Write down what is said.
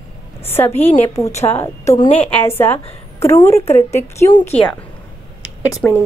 सभी ने पूछा, तुमने ऐसा क्रूर कृत्य क्यों किया? Its meaning.